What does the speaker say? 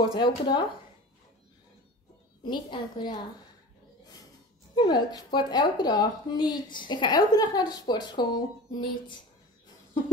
Sport elke dag? Niet elke dag. Jawel, ik sport elke dag. Niet. Ik ga elke dag naar de sportschool. Niet.